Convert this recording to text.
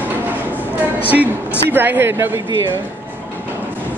She right here, no big deal.